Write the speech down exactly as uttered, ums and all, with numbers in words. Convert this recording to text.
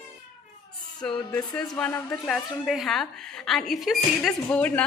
So this is one of the classroom they have, and if you see this board na.